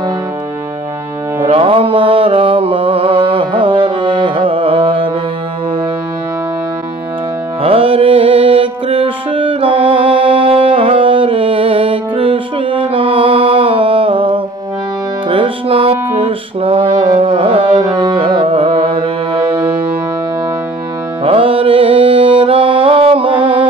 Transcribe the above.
Rama Rama, Hare Hare. Hare Krishna, Hare Krishna, Krishna Krishna, Hare Hare. Hare Rama,